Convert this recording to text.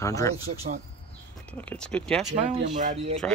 600. Look, it's good gas mileage. Radiator.